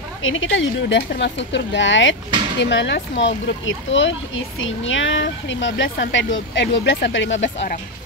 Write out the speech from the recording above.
Ini kita juga udah termasuk tour guide, di mana small group itu isinya 15 sampai 2, eh, 12 sampai 15 orang.